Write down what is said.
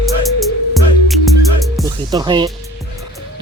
ก็คือต้องให้